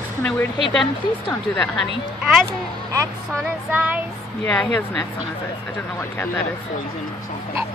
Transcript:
Kind of weird. Hey Ben, please don't do that, honey. Has an X on his eyes. Yeah, he has an X on his eyes. I don't know what cat that is. Poison or something.